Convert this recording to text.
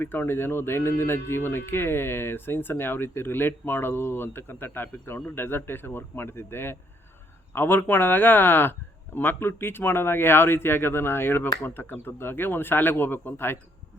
ತೊಗೊಂಡಿದ್ದೇನು, ದೈನಂದಿನ ಜೀವನಕ್ಕೆ ಸೈನ್ಸನ್ನು ಯಾವ ರೀತಿ ರಿಲೇಟ್ ಮಾಡೋದು ಅಂತಕ್ಕಂಥ ಟಾಪಿಕ್ ತೊಗೊಂಡು ಡೆಸರ್ಟೇಷನ್ ವರ್ಕ್ ಮಾಡ್ತಿದ್ದೆ. ಆ ವರ್ಕ್ ಮಾಡಿದಾಗ ಮಕ್ಕಳು ಟೀಚ್ ಮಾಡೋದಾಗ ಯಾವ ರೀತಿಯಾಗಿ ಅದನ್ನು ಹೇಳ್ಬೇಕು ಅಂತಕ್ಕಂಥದ್ದಾಗೆ ಒಂದು ಶಾಲೆಗೆ ಹೋಗ್ಬೇಕು ಅಂತ ಆಯಿತು.